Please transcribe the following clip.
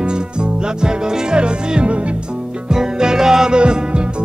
Dlaczego się rodzimy i umieramy?